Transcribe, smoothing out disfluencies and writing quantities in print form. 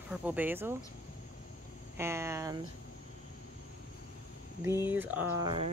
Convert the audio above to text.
Purple basil. And these are